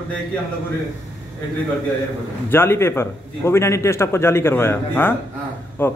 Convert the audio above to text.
देख के हम लोग को एंट्री कर दिया एयरपोर्ट में। जाली paper, COVID-19 test आपको जाली करवाया? हाँ। हाँ।